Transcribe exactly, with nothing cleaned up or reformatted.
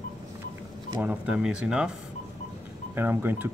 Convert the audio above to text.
One of them is enough, and I'm going to